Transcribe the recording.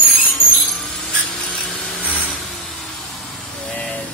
And